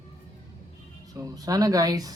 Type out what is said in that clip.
So sana guys,